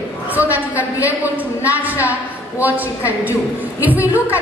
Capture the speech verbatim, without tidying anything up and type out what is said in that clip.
So that you can be able to nurture what you can do. If we look at